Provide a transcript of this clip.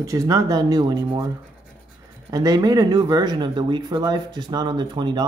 Which is not that new anymore. And they made a new version of the Week for Life, just not on the $20.